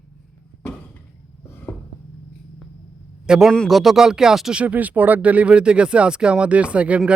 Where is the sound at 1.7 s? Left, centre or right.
Left.